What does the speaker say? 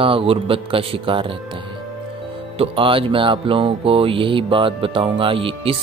गुर्बत का शिकार रहता है। तो आज मैं आप लोगों को यही बात बताऊंगा। ये इस।